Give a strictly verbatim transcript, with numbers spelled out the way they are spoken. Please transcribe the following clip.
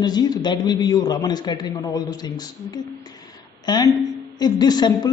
Energy, so that will be your Raman scattering on all those things. Okay, and if this sample